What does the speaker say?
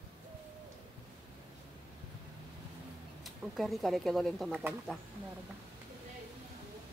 Qué rica le quedó la entomatadita. ¿Verdad?